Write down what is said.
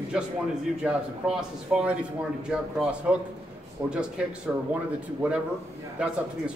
You just wanted to do jabs and crosses, fine. If you wanted to jab, cross, hook, or just kicks, or one of the two, whatever, that's up to the instructor.